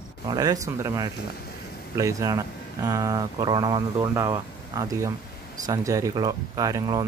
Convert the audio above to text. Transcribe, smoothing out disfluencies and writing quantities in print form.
വളരെ സുന്ദരമായിട്ടുള്ള പ്ലേസാണ്. കൊറോണ വന്നതുകൊണ്ടാവാം അധികം സഞ്ചാരികളോ കാര്യങ്ങളോ.